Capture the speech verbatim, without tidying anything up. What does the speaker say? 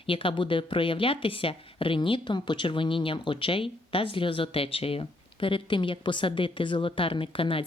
яка буде проявлятися ринітом, почервонінням очей та сльозотечею. Перед тим, як посадити золотарник канадський,